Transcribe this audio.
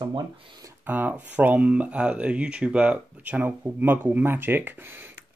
Someone from a YouTuber channel called Muggle Magic.